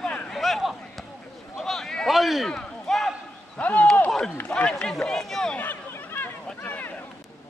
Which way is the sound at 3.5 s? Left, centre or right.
Left.